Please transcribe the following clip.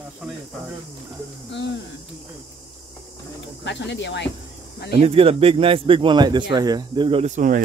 I need to get a big, nice big one like this right here. There we go, this one right here.